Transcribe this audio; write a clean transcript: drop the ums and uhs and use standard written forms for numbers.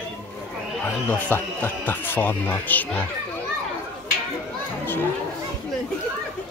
I love that farmyard smell.